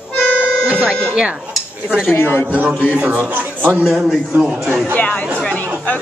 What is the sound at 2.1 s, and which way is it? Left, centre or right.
Speech, left.